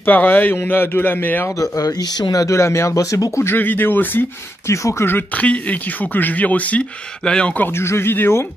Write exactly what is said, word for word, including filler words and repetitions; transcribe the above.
Pareil, on a de la merde. Euh, ici, on a de la merde. Bon, c'est beaucoup de jeux vidéo aussi qu'il faut que je trie et qu'il faut que je vire aussi. Là, il y a encore du jeu vidéo.